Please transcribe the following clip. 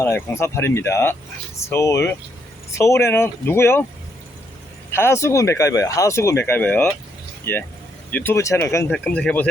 048입니다. 서울에는 누구요? 하수구 맥가이버요. 하수구 맥가이버요. 예. 유튜브 채널 검색해보세요.